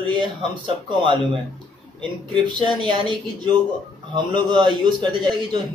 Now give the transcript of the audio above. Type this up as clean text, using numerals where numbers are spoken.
है हम सबको मालूम है। इंक्रिप्शन यानी कि जो हम लोग यूज़ करते जाते कि जो।